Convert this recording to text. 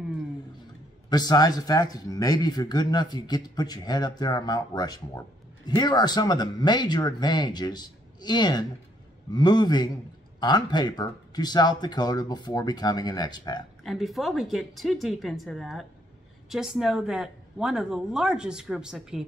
Besides the fact that maybe if you're good enough, you get to put your head up there on Mount Rushmore. Here are some of the major advantages in moving on paper to South Dakota before becoming an expat. And before we get too deep into that, just know that one of the largest groups of people